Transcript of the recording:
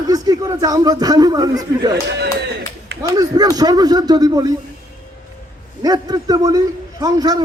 কি করেছে আমরা জানি। মাননীয় স্পিকার সর্বশেষ যদি বলি, নেতৃত্বে বলি, সংসারে।